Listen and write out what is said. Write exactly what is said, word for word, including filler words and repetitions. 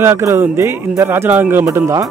காக்கிறது வந்து இந்த ராஜநாகங்கள் மட்டும்தான்.